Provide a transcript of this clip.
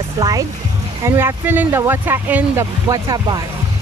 Slide, and we are filling the water in the water bag.